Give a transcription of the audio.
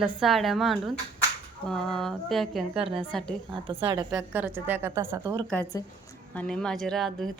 साड्या मांडून पॅकिंग करण्यासाठी. आता साड्या पॅक करायच्या, त्या एका तासात उरकायचं. आणि माझे राधू.